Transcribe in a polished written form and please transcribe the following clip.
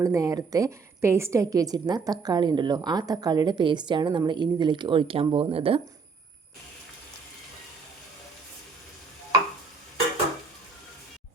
നേരത്തെ പേസ്റ്റാക്കി വെച്ചിരുന്ന തക്കാളി ഉണ്ടല്ലോ, ആ തക്കാളിയുടെ പേസ്റ്റാണ് നമ്മൾ ഇനി ഇതിലേക്ക് ഒഴിക്കാൻ പോകുന്നത്.